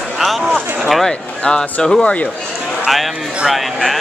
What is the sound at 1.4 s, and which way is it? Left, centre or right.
Speech, centre.